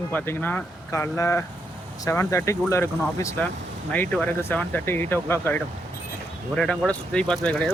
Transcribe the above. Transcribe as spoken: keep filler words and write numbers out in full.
பார்த்தீங்கன்னா காலைல செவன் தேர்ட்டிக்கு உள்ளே இருக்கணும் ஆஃபீஸில். நைட்டு வரக்கு seven thirty eight o'clock ஆகிடும். ஒரு இடம் கூட சுற்றி பார்த்தது கிடையாது.